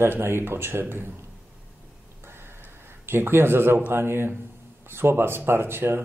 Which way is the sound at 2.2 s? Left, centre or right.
Right.